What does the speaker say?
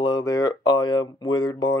Hello there, I am Withered Bonnie.